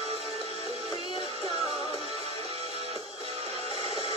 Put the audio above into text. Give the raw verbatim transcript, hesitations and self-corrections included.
Depuis le temps.